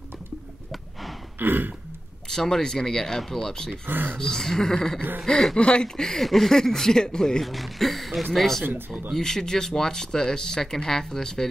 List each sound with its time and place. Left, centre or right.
1.4 s burping: right
2.2 s speech: centre
3.7 s speech: right
4.2 s speech: centre
7.4 s speech: centre